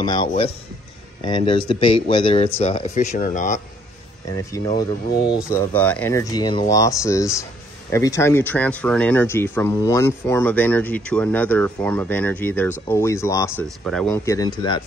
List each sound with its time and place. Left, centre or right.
0.0 s speech: centre
4.3 s speech: centre